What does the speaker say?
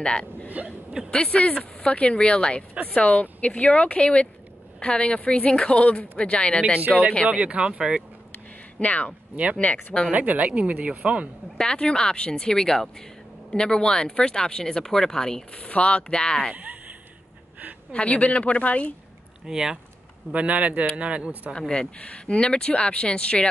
That. This is fucking real life. So if you're okay with having a freezing cold vagina, then go Make sure you let go of your camping. comfort. Now, Yep. next. I like the lightning with your phone. Bathroom options. Here we go. Number one, first option is a porta potty. Fuck that. Have you been in a porta potty? Yeah, but not at Woodstock. I'm good. Number two option, straight up.